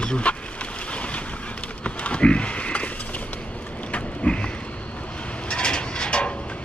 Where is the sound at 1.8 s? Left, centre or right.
Left.